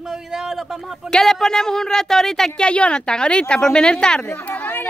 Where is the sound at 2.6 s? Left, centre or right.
Left.